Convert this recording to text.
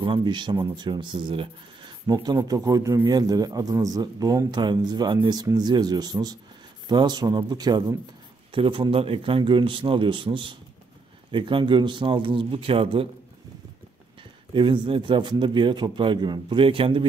Olan bir işlem anlatıyorum sizlere. Nokta nokta koyduğum yerlere adınızı, doğum tarihinizi ve anne isminizi yazıyorsunuz. Daha sonra bu kağıdın telefondan ekran görüntüsünü alıyorsunuz. Ekran görüntüsünü aldığınız bu kağıdı evinizin etrafında bir yere toprağa gömün. Buraya kendi